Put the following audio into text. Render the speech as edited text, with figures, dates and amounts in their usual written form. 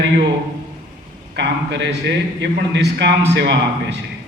કામ કરે છે, એ પણ નિષ્કામ સેવા આપે છે.